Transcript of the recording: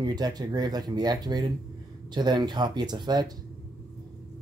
Your deck to grave that can be activated to then copy its effect.